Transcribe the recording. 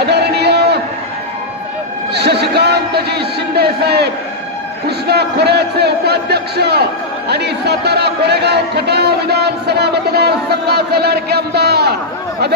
आदरणीय शशिकांतजी शिंदे साहेब, कृष्णा खोऱ्याचे उपाध्यक्ष आणि सातारा कोरेगाव खटाव विधानसभा मतदारसंघाचे लाडके आमदार.